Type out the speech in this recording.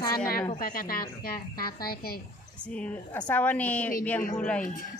Sana ako kay tatay kay Si asawa ni Biang Gulay.